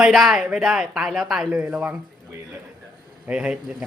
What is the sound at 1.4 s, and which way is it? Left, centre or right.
Speech, centre.